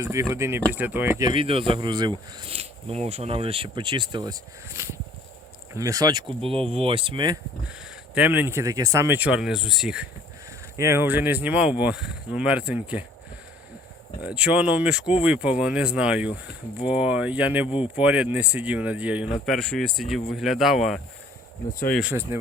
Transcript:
2 години після того, як я відео загрузив. Думав, що вона вже ще почистилась. В мішочку було восьме. Темненьке таке, саме чорне з усіх. Я його вже не знімав, бо, ну, мертвеньке. Чого воно в мішку випало, не знаю. Бо я не був поряд, не сидів над нею. Над першою сидів, виглядав, а над цією щось не.